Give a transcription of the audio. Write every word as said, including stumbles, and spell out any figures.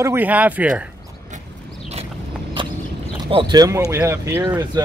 What do we have here? Well, Tim, what we have here is